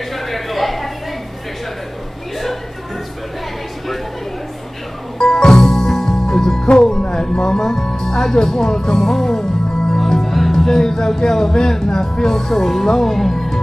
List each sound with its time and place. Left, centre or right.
0.1 s a sound: centre
5.2 s music: left
9.9 s music: centre
10.3 s speech: centre